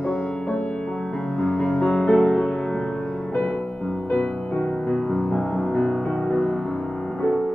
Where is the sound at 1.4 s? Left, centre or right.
Centre.